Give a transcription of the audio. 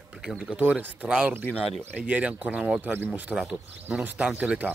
Perché è un giocatore straordinario e ieri ancora una volta l'ha dimostrato, nonostante l'età.